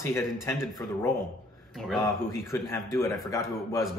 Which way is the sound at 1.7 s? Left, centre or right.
Centre.